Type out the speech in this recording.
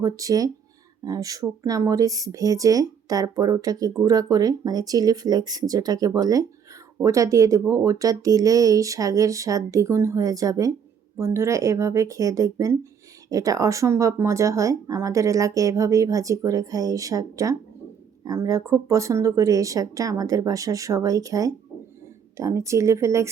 হচ্ছে শুকনা মরিচ ভেজে তারপর ওটাকে গুঁড়া করে, মানে চিলি ফ্লেক্স যেটাকে বলে, ওটা দিয়ে দেবো। ওটা দিলে এই শাকের স্বাদ দ্বিগুণ হয়ে যাবে। বন্ধুরা, এভাবে খেয়ে দেখবেন, এটা অসম্ভব মজা হয়। আমাদের এলাকায় এভাবেই ভাজি করে খায় এই শাকটা। আমরা খুব পছন্দ করি এই শাকটা, আমাদের বাসার সবাই খায়। তো আমি চিলি ফ্লেক্স।